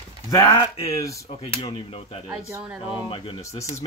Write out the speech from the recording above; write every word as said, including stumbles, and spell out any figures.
That is, okay, you don't even know what that is. I don't at all. Oh my goodness. This is